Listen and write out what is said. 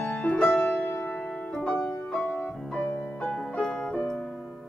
(no speech)